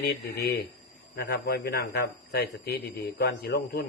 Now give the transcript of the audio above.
นิจดีๆ นะครับ พ่อแม่พี่น้องครับ ใช้สติดีๆ ก่อนสิลงทุน